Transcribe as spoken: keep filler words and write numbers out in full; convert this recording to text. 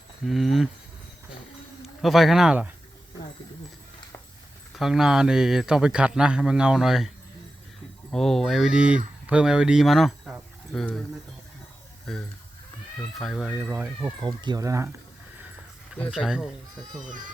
อืม แล้วไฟข้างหน้าล่ะ น่าติดอยู่ ข้างหน้านี่ต้องไปขัดนะให้มันเงาหน่อย โอ้ แอล อี ดี เพิ่ม แอล อี ดี มาเนาะ ครับ เออ ไม่ต่อ เออ เพิ่มไฟไว้เรียบร้อยโอ้ผมเกี่ยวแล้วนะ ใส่ ใช้ ท่อใส่ท่อ